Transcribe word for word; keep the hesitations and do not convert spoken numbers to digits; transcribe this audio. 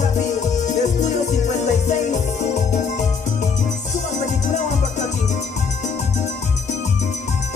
Estudio cincuenta y seis. Sumak takikunawan paktachin.